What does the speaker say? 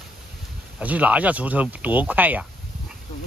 而且辣椒出头多快呀！